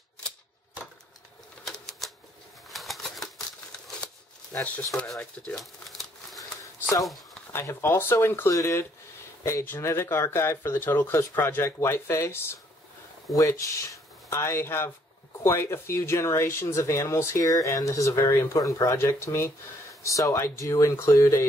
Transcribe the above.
That's just what I like to do. So, I have also included a genetic archive for the Total Eclipse Project Whiteface, which I have quite a few generations of animals here, and this is a very important project to me. So I do include a